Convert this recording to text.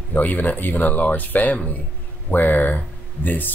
You know, even a large family where this